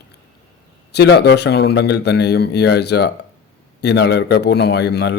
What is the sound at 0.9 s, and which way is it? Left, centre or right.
Speech, left.